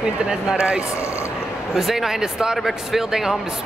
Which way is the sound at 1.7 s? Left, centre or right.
Centre.